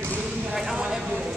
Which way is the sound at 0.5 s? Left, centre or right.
Centre.